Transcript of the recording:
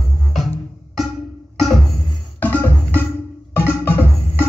(no speech)